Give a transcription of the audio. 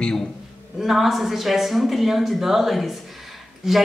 Mil. Nossa, se eu tivesse 1 trilhão de dólares, já.